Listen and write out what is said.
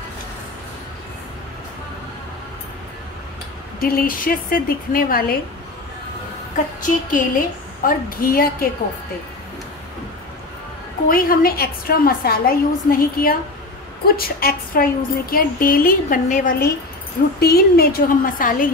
Delicious से दिखने वाले कच्चे केले और घिया के कोफ्ते। कोई हमने एक्स्ट्रा मसाला यूज़ नहीं किया, कुछ एक्स्ट्रा यूज़ नहीं किया। डेली बनने वाली रूटीन में जो हम मसाले।